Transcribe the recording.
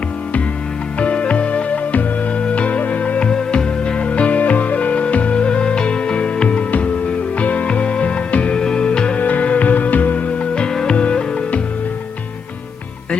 (no speech)